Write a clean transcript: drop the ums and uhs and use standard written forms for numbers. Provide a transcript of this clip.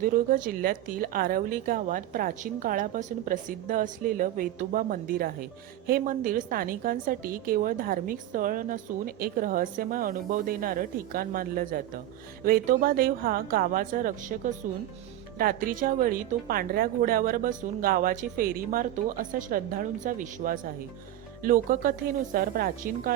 सिंधुदुर्ग जिल्ह्यातील आरवली गावात प्राचीन काळापासून प्रसिद्ध असलेलं वेतोबा मंदिर आहे. हे मंदिर स्थानिकांसाठी केवळ धार्मिक स्थळ नसून एक रहस्यमय अनुभव देणारं ठिकाण मानलं जातं. वेतोबा देव हा गावाचा रक्षक असून रात्रीच्या वेळी तो पांढऱ्या घोड्यावर बसून गावाची फेरी मारतो असा श्रद्धाळूंचा विश्वास आहे. लोककथेनुसार प्राचीन काळात.